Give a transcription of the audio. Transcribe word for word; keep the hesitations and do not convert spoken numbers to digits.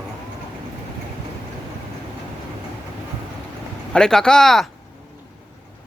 আরে কাকা।